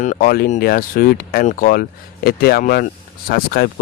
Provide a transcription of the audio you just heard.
All India sweet and call, এতে আমরা subscribe.